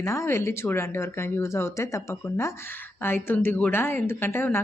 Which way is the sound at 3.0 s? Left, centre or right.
Left.